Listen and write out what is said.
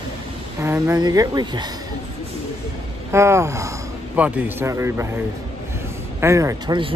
And then you get weaker. Ah, bodies don't really behave. Anyway, 23.